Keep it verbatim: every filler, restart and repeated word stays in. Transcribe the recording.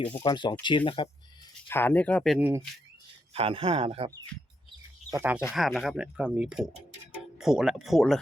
อุปกรณ์สองชิ้นนะครับ ฐานนี่ก็เป็น ฐานห้านะครับ ก็ตามสภาพนะครับเนี่ยก็มีผุ ผุและผุเลย